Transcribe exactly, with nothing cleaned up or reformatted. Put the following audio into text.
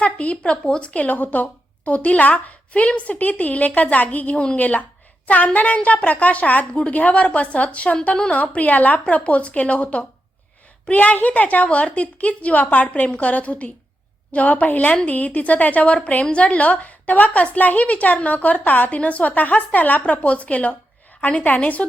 साठी प्रपोज केलं होतं. तो तिला फिल्म सिटीतील एका जागी घेऊन गेला. चांदण्यांच्या प्रकाशात गुडघ्यावर बसत शंतनूनं प्रियाला प्रपोज केलं होतं. प्रियाही त्याच्यावर तितकीच जीवापाड प्रेम करत होती. जेव्हा पहिल्यांदी तिचं त्याच्यावर प्रेम जडलं, तेव्हा कसलाही विचार न करता तिनं स्वतःच त्याला प्रपोज केलं आणि त्याने सुद्धा.